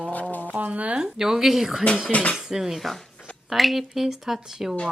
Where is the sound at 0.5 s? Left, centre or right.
Right.